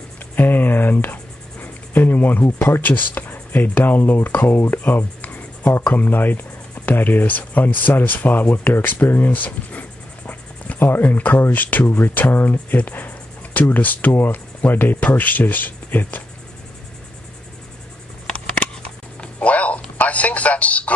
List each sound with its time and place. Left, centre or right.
0.4 s cricket: left
2.8 s speech: left
19.2 s music: left
20.0 s a sound: left